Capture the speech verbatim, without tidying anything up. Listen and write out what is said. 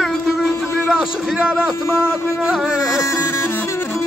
Öldünüz bir aşık yaratmadınız.